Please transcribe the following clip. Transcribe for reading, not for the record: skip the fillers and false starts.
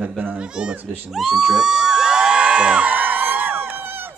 Have been on any Global Expedition mission trips. So.